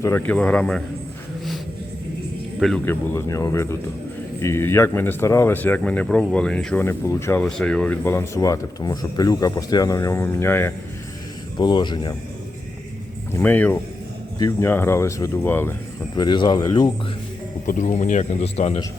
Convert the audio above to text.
1,5 кілограми пилюки було з нього видуто. І як ми не старалися, як ми не пробували, нічого не вийшло його відбалансувати, тому що пилюка постійно в ньому міняє положення. І ми його півдня грались, видували. От вирізали люк, бо по-другому ніяк не достанеш.